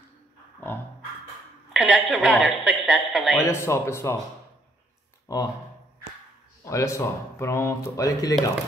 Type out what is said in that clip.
Ó. Connect to router successfully. Olha só, pessoal. Ó. Olha só, pronto. Olha que legal.